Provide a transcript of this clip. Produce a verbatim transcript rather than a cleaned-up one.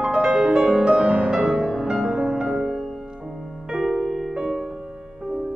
(no speech)